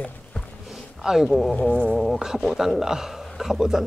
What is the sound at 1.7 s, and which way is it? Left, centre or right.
Speech, centre.